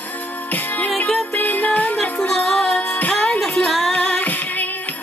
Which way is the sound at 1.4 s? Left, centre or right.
Left.